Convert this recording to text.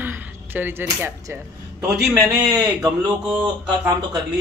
चोरी चोरी कैप्चर। तो जी मैंने गमलों को का काम तो कर लिया।